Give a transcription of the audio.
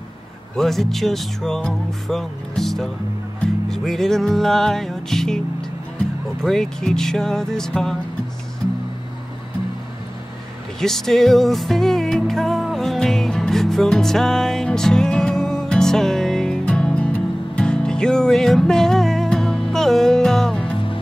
Was it just wrong from the start? 'Cause we didn't lie or cheat or break each other's hearts. Do you still think of me from time to time? Do you remember love?